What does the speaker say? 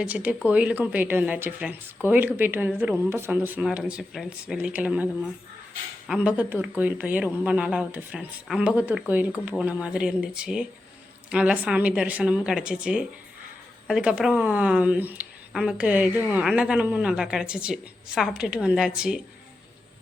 வச்சுட்டு கோயிலுக்கும் போயிட்டு வந்தாச்சு ஃப்ரெண்ட்ஸ். கோயிலுக்கு போயிட்டு வந்தது ரொம்ப சந்தோஷமாக இருந்துச்சு ஃப்ரெண்ட்ஸ். வெள்ளிக்கிழமை அதுமா அம்பகத்தூர் கோயில் போய் ரொம்ப நாளாகுது ஃப்ரெண்ட்ஸ். அம்பகத்தூர் கோயிலுக்கும் போன மாதிரி இருந்துச்சு. நல்லா சாமி தரிசனமும் கிடச்சிச்சு. அதுக்கப்புறம் நமக்கு இதுவும் அன்னதானமும் நல்லா கிடச்சிச்சு. சாப்பிட்டுட்டு வந்தாச்சு.